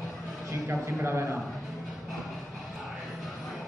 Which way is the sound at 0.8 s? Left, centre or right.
Right.